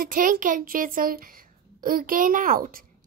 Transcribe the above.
The tank engines are getting out.